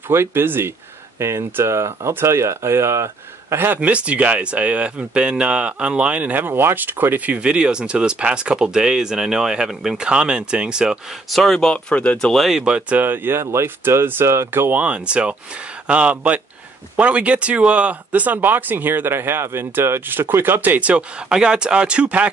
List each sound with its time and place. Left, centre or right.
0.1 s speech: right
1.2 s speech: right
3.5 s speech: right
3.8 s speech: right
6.4 s speech: right; by 9.9 s centre
9.9 s speech: centre
11.2 s speech: centre
11.7 s speech: left
12.5 s speech: centre
12.9 s speech: right
14.5 s speech: right
14.8 s speech: right